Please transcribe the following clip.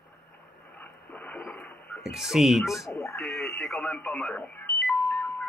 Exceeds. C'est quand même pas mal.